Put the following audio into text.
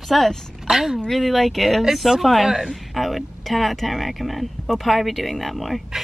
Obsessed. I really like it. It was so fun. I would 10 out of 10 recommend. We'll probably be doing that more.